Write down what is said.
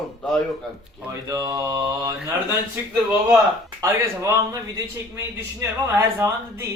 Daha yok artık yani. Hayda, nereden çıktı baba? Arkadaşlar, babamla video çekmeyi düşünüyorum ama her zaman da değil.